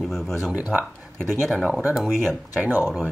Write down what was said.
vừa dùng điện thoại. Thì thứ nhất là nó cũng rất là nguy hiểm, cháy nổ rồi.